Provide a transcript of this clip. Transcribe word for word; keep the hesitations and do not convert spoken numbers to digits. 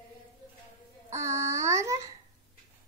R.